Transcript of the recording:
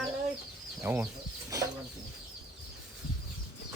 โอ้